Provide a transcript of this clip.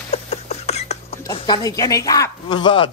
Das kann ich ja nicht ab. Was?